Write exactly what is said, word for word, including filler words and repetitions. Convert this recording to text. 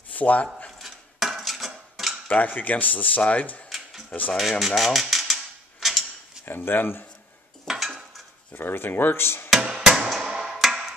Flat back against the side as I am now. And then, if everything works,